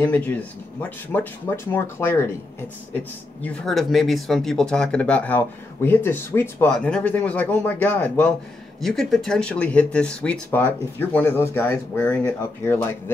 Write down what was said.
Images, much, much, much more clarity. You've heard of maybe some people talking about how we hit this sweet spot and then everything was like, oh my god. Well, you could potentially hit this sweet spot if you're one of those guys wearing it up here like